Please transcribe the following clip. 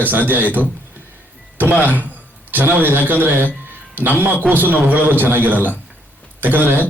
ಸಾಧ್ಯ ಆಯಿತು. ತುಂಬ ಚೆನ್ನಾಗಿದೆ. ಯಾಕಂದರೆ ನಮ್ಮ ಕೂಸು ನಾವು ಹೊಗಳೋದು ಚೆನ್ನಾಗಿರಲ್ಲ. ಯಾಕಂದರೆ.